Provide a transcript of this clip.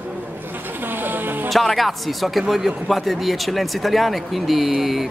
Ciao ragazzi, so che voi vi occupate di eccellenze italiane, quindi